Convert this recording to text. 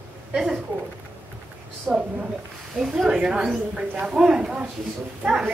This is cool. What's up, bro? Really, you're not freaked out? Oh my gosh, he's so Not.